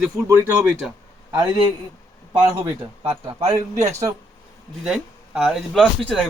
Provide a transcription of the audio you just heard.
যে ফুল বডিটা হবে এটা, আর এই যে পার হবে এটা, পাড়ের কিন্তু এক্সট্রা ডিজাইন। আর এই যে ব্লাউজ পিসটা দেখেন।